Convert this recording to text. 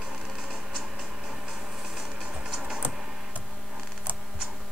(no speech)